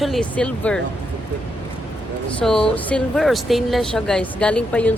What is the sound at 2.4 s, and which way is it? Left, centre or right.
Speech, centre.